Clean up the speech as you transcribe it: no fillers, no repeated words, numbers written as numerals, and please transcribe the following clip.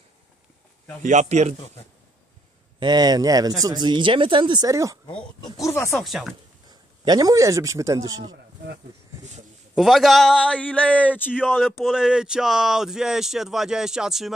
Ja Nie wiem, co, idziemy tędy, serio? No kurwa, sam chciał. Ja nie mówię, żebyśmy tędy szli. Uwaga, i leci, ale poleciał 223.